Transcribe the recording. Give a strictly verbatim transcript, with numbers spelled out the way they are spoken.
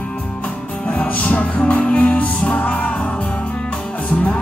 And I chuckle when you smile. As a